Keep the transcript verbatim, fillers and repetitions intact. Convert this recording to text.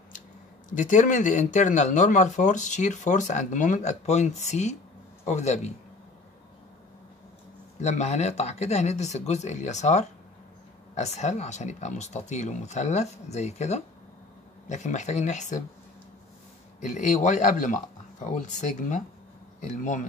Determine the internal normal force, shear force and moment at point C of the beam. لما هنقطع كده هندرس الجزء اليسار أسهل عشان يبقى مستطيل ومثلث زي كده، لكن محتاجين نحسب ال A Y قبل ما أقطع، فأقول sigma ال moment.